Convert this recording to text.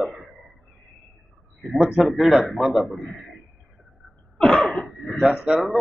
મચ્છર કરડ્યા માંદા પડી. 50 કારણ.